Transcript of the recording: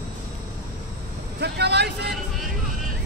छक्का भाई।